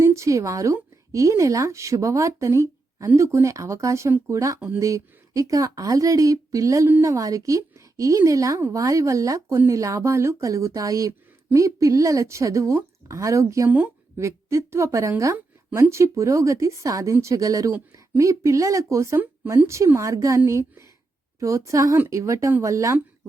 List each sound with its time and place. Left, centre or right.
0.0 s a woman's voice: right